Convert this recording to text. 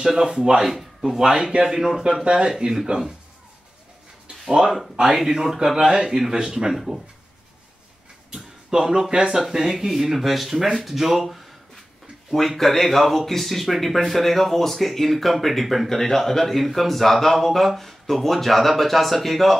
Of Y, तो Y क्या denote करता है? इनकम, और I denote कर रहा है इन्वेस्टमेंट को। तो हम लोग कह सकते हैं कि इन्वेस्टमेंट जो कोई करेगा वो किस चीज पे डिपेंड करेगा? वो उसके इनकम पे डिपेंड करेगा। अगर इनकम ज्यादा होगा तो वो ज्यादा बचा सकेगा।